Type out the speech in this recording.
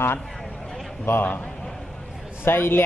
អត់វសីល។